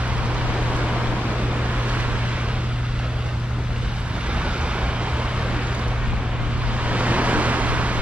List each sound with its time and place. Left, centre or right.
6.9 s vehicle: right